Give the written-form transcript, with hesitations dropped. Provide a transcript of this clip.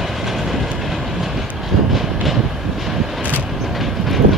(no speech)